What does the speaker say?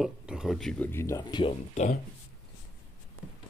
Dochodzi godzina 5.